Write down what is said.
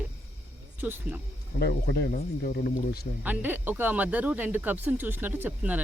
చూస్తున్నాం. అంటే ఒకటేనా, ఇంకా రెండు మూడు వచ్చినాయి? అంటే ఒక మదరు రెండు కబ్స్ చూసినట్టు చెప్తున్నారు.